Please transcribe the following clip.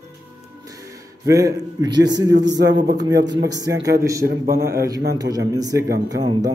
Ve ücretsiz yıldızname bakımı yaptırmak isteyen kardeşlerim bana Ercüment Hocam Instagram kanalından